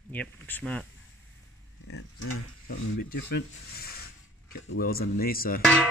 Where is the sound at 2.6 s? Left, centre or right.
Left.